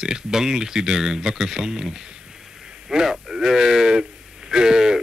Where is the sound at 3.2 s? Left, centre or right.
Centre.